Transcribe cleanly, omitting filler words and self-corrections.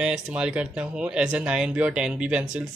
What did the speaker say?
मैं इस्तेमाल करता हूँ as a 9B और 10B pencils.